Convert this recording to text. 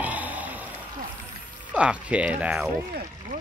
Fucking hell.